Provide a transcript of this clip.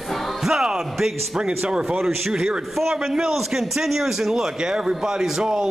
The big spring and summer photo shoot here at Forman Mills continues, and look, everybody's all